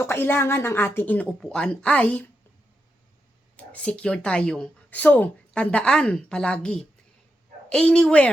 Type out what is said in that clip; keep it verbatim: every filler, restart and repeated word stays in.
So, kailangan ang ating inuupuan ay secure tayo. So, tandaan palagi, anywhere.